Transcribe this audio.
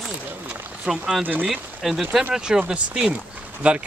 From underneath, and the temperature of the steam that